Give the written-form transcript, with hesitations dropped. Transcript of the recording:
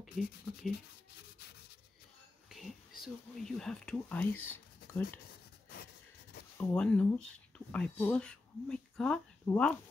Okay. So you have two eyes, good. One nose, two eyeballs. Oh my god, wow.